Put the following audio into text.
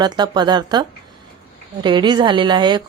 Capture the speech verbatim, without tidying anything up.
पदार्थ रेडी झालेला आहे.